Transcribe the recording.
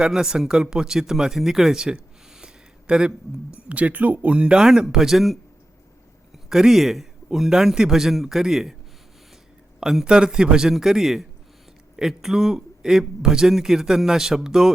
પ્રકારના સંકલ્પો ચિત્તમાંથી નીકળે છે. ત્યારે જેટલું ઊંડાણ ભજન કરીએ, ઊંડાણથી ભજન કરીએ, અંતરથી ભજન કરીએ, એટલું એ ભજન કીર્તનના શબ્દો.